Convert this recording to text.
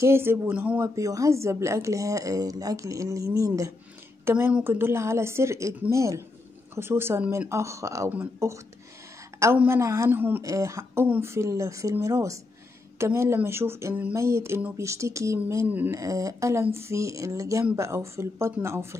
كاذب وان هو بيعذب لأجل اليمين ده. كمان ممكن يدل على سرقة مال، خصوصا من أخ أو من أخت، أو منع عنهم حقهم في الميراث. كمان لما يشوف الميت انه بيشتكي من ألم في الجنب أو في البطن أو في.